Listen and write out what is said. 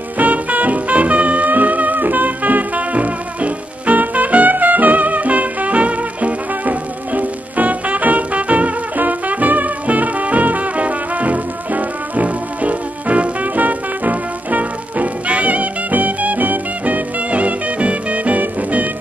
(no speech)